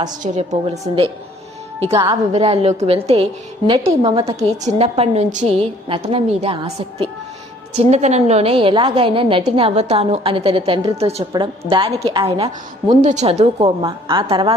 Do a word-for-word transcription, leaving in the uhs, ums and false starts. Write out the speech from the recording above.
ఆశ్చర్యపోవలసిందే. ఇక ఆ వివరాల్లోకి వెళ్తే నటి మమతకి చిన్నప్పటి నుంచి నటన మీద ఆసక్తి. చిన్నతనంలోనే ఎలాగైనా నటిని అవ్వతాను అని తన తండ్రితో చెప్పడం, దానికి ఆయన ముందు చదువుకోమ్మా, ఆ తర్వాత.